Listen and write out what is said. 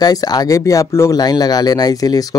Guys आगे भी आप लोग लाइन लगा लेना, इसीलिए इसको।